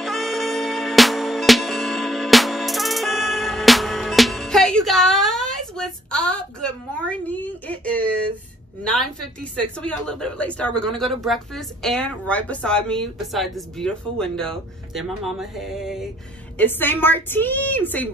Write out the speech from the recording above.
Hey you guys, what's up? Good morning. It is 9:56, so we got a little bit of a late start. We're gonna go to breakfast, and right beside me, beside this beautiful window, there my mama, hey, it's St. Martin. St.